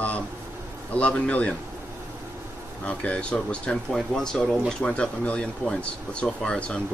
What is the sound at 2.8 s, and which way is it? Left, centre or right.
Speech, centre.